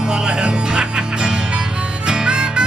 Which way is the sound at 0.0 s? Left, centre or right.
Centre.